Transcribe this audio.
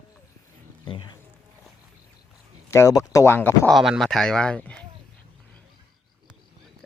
นี่ เจอบักตวงกับพ่อมันมาไถไว้